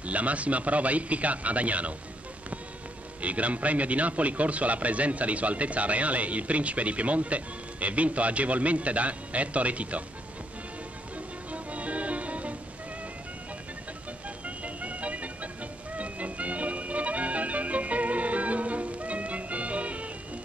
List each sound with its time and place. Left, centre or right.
0.0 s a man's voice: right
3.2 s a man's voice: right
11.1 s music: right
14.4 s music: right